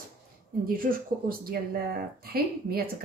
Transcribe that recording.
عندي جوج كؤوس ديال الطحين 100.